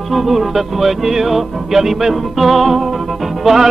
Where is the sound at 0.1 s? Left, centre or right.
Centre.